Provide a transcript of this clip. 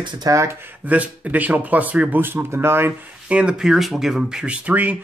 Attack. This additional +3 will boost him up to 9, and the Pierce will give him Pierce 3.